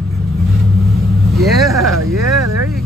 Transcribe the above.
Yeah, there you